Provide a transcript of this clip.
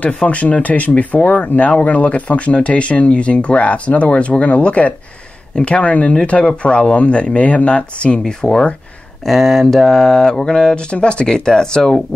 At function notation before. Now we're going to look at function notation using graphs. In other words, we're going to look at encountering a new type of problem that you may have not seen before, and we're going to just investigate that. So